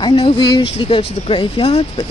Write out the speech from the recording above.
I know we usually go to the graveyard, but